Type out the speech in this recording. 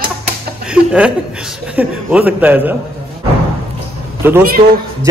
हो सकता है ऐसा। तो दोस्तों।